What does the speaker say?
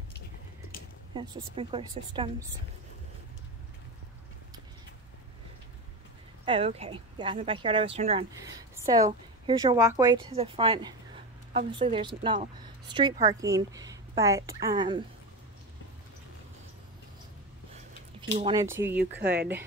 That's the sprinkler systems. Oh, okay. Yeah, in the backyard I was turned around. So here's your walkway to the front. Obviously there's no street parking, but if you wanted to, you could.